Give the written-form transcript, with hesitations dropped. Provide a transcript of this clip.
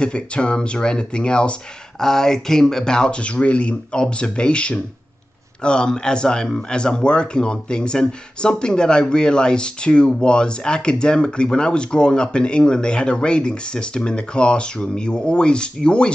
Terms or anything else. It came about just really observation as I'm working on things. And something that I realized too was academically, when I was growing up in England, they had a rating system in the classroom. You always